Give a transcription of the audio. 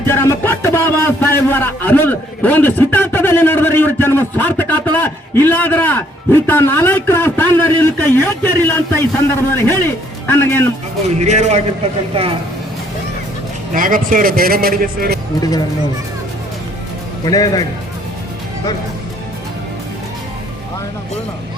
ಜನ್ಮ ಕೊಟ್ಟ ಬಾಬಾ ಸಾಹೇಬರ ಒಂದು ಸಿದ್ಧಾಂತದಲ್ಲಿ ನಡೆದರೆ ಇವ್ರ ಜನ್ಮ ಸ್ವಾರ್ಥಕ ಆಗ್ತದ. ಇಲ್ಲಾದ್ರ ಇಂಥ ನಾಲಾಯಕರ ಸ್ಥಾನದಲ್ಲಿ ಇರ್ಲಿಕ್ಕೆ ಯೋಗ್ಯರಿಲ್ಲ ಅಂತ ಈ ಸಂದರ್ಭದಲ್ಲಿ ಹೇಳಿ ನನಗೇನು. ಹಾಗೂ ಹಿರಿಯರು ಆಗಿರ್ತಕ್ಕಂಥ ನಾಗಪ್ಪ ಸರ್, ಬೈರಮಡಿಗೆ ಸರ್ ನುಡಿಗಳನ್ನು ಕೊನೆಯದಾಗಿ ಬರ್ರಿ.